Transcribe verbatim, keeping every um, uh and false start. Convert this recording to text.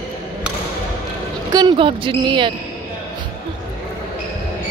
کٕن گۄگجہِ نیر۔